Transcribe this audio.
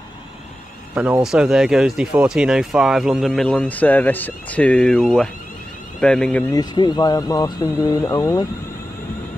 And also there goes the 14:05 London Midland service to Birmingham New Street via Marston Green only.